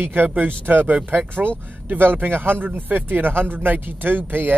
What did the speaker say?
EcoBoost turbo petrol, developing 150 and 182 PS.